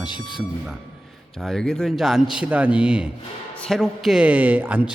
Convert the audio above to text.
싶습니다. 자, 여기도 이제 안치단이 새롭게